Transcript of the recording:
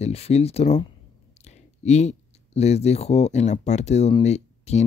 El filtro y les dejo en la parte donde tiene.